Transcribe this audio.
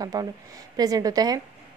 Compound present होता है।